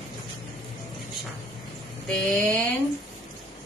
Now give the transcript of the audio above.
Siya. Then,